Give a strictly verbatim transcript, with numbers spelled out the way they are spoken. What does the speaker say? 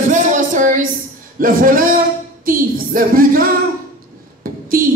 Sorcerers, Les voleurs, thieves, les brigands. Thieves.